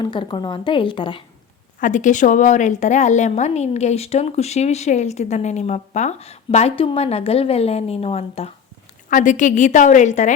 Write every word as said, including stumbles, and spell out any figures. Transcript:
ಕರ್ಕೊಂಡು ಅಂತ ಹೇಳ್ತಾರೆ. ಅದಕ್ಕೆ ಶೋಭಾ ಅವ್ರು ಹೇಳ್ತಾರೆ, ಅಲ್ಲೇ ಅಮ್ಮ, ನಿನಗೆ ಇಷ್ಟೊಂದು ಖುಷಿ ವಿಷಯ ಹೇಳ್ತಿದ್ದಾನೆ ನಿಮ್ಮಪ್ಪ, ಬಾಯಿ ತುಂಬ ನಗಲ್ವೆಲ್ಲೆ ನೀನು ಅಂತ. ಅದಕ್ಕೆ ಗೀತಾ ಅವ್ರು ಹೇಳ್ತಾರೆ.